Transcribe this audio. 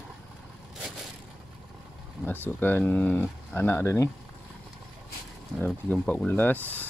Masukkan anak dia ni dalam 3-4 ulas.